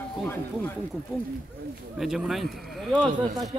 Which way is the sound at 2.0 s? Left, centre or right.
Centre.